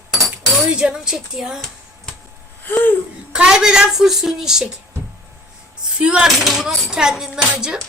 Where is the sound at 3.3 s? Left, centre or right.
Centre.